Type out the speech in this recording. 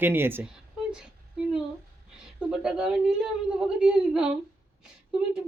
কে নিয়েছে? আমি জানি না। তোমার টাকা আমি নিলে আমি তোমাকে দিয়ে দিতাম। তুমি একটু।